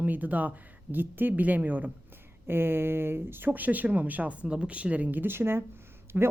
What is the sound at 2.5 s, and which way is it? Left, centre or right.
Speech, right.